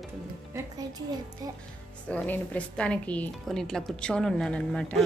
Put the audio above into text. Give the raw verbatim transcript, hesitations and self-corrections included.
So నేను ప్రస్తుతానికి కొన్ని ఇట్లా కూర్చొని ఉన్నాను అనమాట.